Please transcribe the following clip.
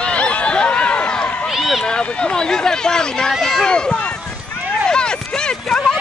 Get it, Maverick. Come on, use that body, Maverick. Yes, good. Go.